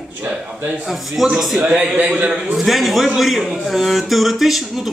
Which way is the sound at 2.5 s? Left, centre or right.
Centre.